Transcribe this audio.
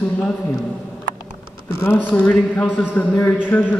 Who love him. The Gospel reading tells us that Mary treasured